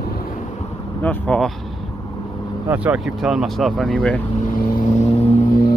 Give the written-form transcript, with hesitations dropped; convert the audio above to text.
Not far. That's what I keep telling myself anyway.